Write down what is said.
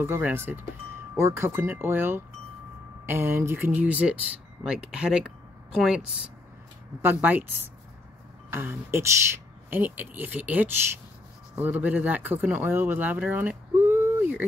Go Rancid, or coconut oil, and you can use it like headache points, bug bites, itch. If you itch, a little bit of that coconut oil with lavender on it, ooh, your